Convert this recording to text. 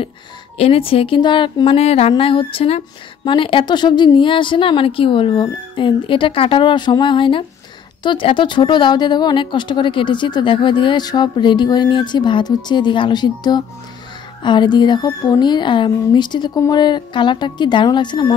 এনেছে, কিন্তু আর মানে রান্নায় হচ্ছে না, মানে এত সবজি নিয়ে আসে না, মানে কি বলবো, এটা কাটারও আর সময় হয় না। তো এত ছোটো দাও দিয়ে দেখো অনেক কষ্ট করে কেটেছি। তো দেখো এদিকে সব রেডি করে নিয়েছি, ভাত হচ্ছে, এদিকে আলু সিদ্ধ, আর এদিকে দেখো পনির। আর মিষ্টি কুমড়ের কালারটা কি দারুণ লাগছে না।